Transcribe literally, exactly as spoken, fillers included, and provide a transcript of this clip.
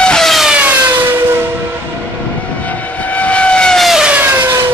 (no speech)